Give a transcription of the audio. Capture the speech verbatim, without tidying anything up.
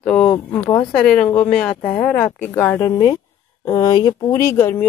तो बहुत सारे रंगों में आता है और आपके गार्डन में ये पूरी गर्मियों।